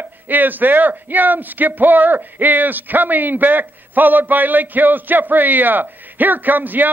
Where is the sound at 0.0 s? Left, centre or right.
Right.